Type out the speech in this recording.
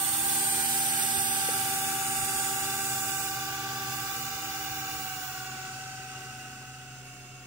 (no speech)